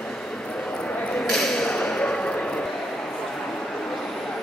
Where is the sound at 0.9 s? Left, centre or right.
Left.